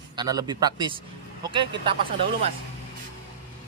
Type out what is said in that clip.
Karena lebih praktis. Oke, kita pasang dahulu, Mas.